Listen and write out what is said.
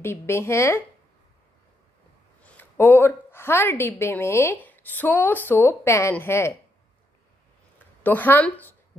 डिब्बे हैं और हर डिब्बे में 100-100 पेन है। तो हम